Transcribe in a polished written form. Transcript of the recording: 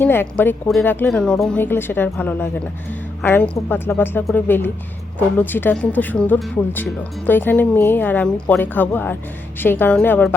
না একবারে করে রাখলে না নরম হয়ে গেলে সেটা আর ভালো লাগে না। আর আমি খুব পাতলা পাতলা করে বেলি, তো লুচিটা কিন্তু সুন্দর ফুলছিল। তো এখানে মেয়ে আর আমি পরে খাবো, আর সেই কারণে আবার।